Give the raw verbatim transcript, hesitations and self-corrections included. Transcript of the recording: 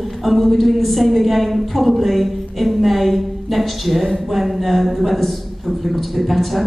And we'll be doing the same again probably in May next year when uh, the weather's hopefully got a bit better.